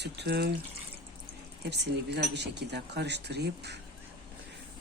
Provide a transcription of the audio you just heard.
Sütüm. Hepsini güzel bir şekilde karıştırıp.